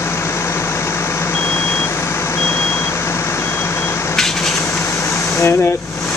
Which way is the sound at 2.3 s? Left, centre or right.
Left.